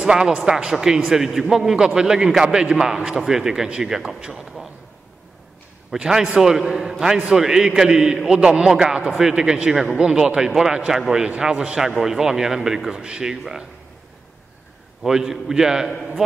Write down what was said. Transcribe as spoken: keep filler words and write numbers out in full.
Választásra kényszerítjük magunkat, vagy leginkább egymást a féltékenységgel kapcsolatban. Hogy hányszor, hányszor ékeli oda magát a féltékenységnek a gondolata egy barátságba, vagy egy házasságba, vagy valamilyen emberi közösségbe. Hogy ugye